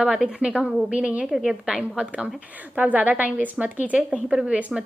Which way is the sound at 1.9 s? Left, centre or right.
Right.